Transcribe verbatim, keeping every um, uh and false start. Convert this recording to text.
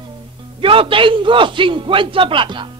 Yo tengo cincuenta placas.